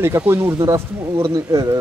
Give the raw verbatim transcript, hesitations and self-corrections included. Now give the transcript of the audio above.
Какой нужно растворный, э,